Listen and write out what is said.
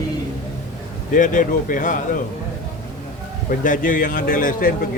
Dia ada dua pihak tu. Penjaja yang ada lesen pergi.